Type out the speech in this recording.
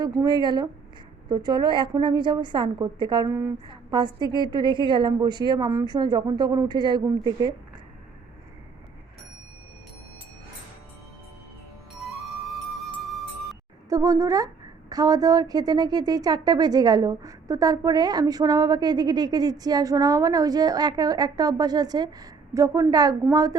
ঘুমিয়ে গেল। তো চলো এখন আমি যাব স্নান করতে, কারণ পাশ থেকে একটু রেখে গেলাম বসিয়ে। মাম্মাম সোনা যখন তখন উঠে যায় ঘুম থেকে। তো বন্ধুরা খাওয়া দাওয়ার খেতে না খেতেই 4টা বেজে গেল। তো তারপরে আমি সোনা বাবাকে এদিকে ডেকে দিচ্ছি। আর সোনা বাবা না ওই যে একটা অভ্যাস আছে, যখন ঘুমাতে।